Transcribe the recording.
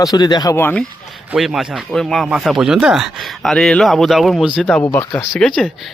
সরাসরি দেখাবো আমি ওই মাথা পর্যন্ত। হ্যাঁ? আর এই এলো আবু দাউদ মসজিদ আবু বাক্কাস, ঠিক আছে।